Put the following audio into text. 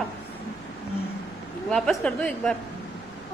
वापस कर दो एक बार।